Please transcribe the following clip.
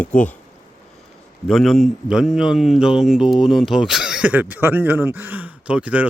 없고 몇 년 정도는 더 몇 년은 더 기다려.